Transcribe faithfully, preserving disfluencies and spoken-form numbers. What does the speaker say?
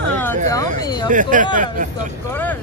Tell me, of course, of course.